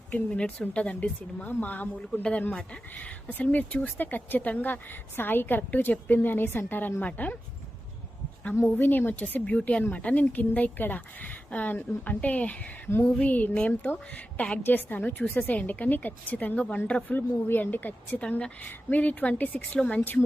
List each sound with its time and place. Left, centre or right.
0.1 s a woman's voice: centre
3.0 s a woman's voice: left
8.9 s a woman's voice: left
18.2 s a woman's voice: centre
20.0 s a woman's voice: left